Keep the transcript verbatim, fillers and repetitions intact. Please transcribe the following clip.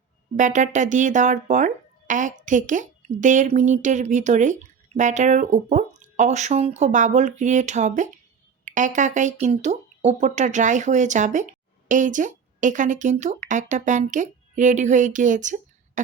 ব্যাটারটা দিয়ে দেওয়ার পর এক থেকে দেড় মিনিটের ভিতরেই ব্যাটারের উপর অসংখ্য বাবল ক্রিয়েট হবে। একা একাই কিন্তু উপরটা ড্রাই হয়ে যাবে। এই যে এখানে কিন্তু একটা প্যানকেক রেডি হয়ে গিয়েছে।